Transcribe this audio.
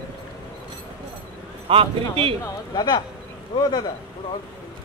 हाँ कृति दादा, ओ दादा।